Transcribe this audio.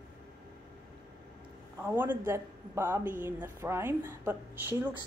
I wanted that Barbie in the frame, but she looks